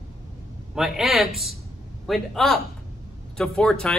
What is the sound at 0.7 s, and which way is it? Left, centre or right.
Speech, centre.